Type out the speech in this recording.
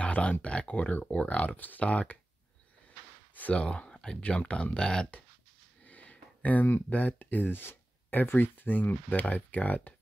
Not on back order or out of stock. So I jumped on that. And that is everything that I've got.